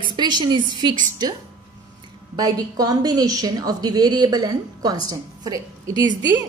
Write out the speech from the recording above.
Expression is fixed by the combination of the variable and constant. For it is the